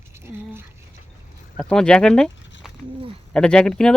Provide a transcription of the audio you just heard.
আর তোমার জ্যাকেট নেই? একটা জ্যাকেট কিনে।